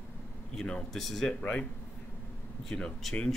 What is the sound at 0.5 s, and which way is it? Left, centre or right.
Speech, centre.